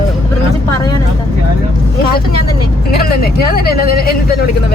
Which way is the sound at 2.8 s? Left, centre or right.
Left.